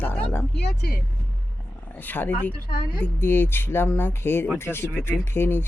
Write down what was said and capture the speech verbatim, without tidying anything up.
দাঁড়ালাম। কি আছে? শারীরিক দিক দিয়ে ছিলাম না, খেয়ে উঠেছি, প্রচুর খেয়ে নিয়েছি।